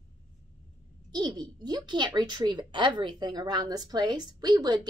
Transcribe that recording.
Evie, you can't retrieve everything around this place. We would